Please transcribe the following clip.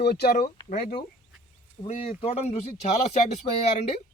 వచ్చారు రైతు. ఇప్పుడు ఈ తోటను చూసి చాలా సాటిస్ఫై అయ్యారండి.